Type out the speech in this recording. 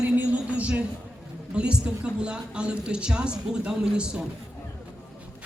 Гриміло дуже, блискавка була, але в той час Бог дав мені сон.